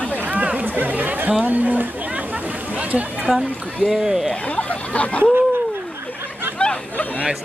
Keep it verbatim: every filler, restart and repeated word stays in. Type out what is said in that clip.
Pelukanmu, cetanku, yeah. Nice.